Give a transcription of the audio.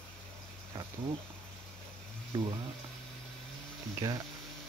1, 2, 3.